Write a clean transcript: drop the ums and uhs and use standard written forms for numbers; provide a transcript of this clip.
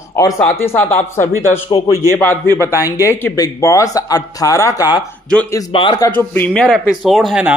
और साथ ही साथ आप सभी दर्शकों को ये बात भी बताएंगे कि बिग बॉस 18 का जो इस बार का जो प्रीमियर एपिसोड है ना,